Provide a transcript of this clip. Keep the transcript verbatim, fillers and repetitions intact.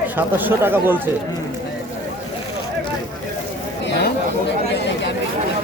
সাতাশশো টাকা বলছে।